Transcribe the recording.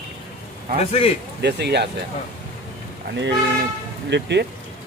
हा? देसी घी. देसी घी আছে। आणि लिट्टी?